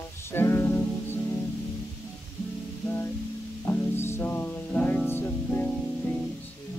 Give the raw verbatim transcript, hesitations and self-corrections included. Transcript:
Shadows in the moonlight. I saw lights up in these hills.